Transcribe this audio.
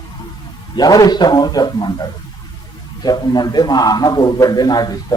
ఎవరిష్టమో చెప్పమంటాడు. చెప్పమంటే మా అన్న కొడుకు అంటే నాకు ఇష్టం.